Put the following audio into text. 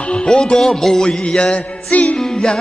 嗰個梅啊枝啊。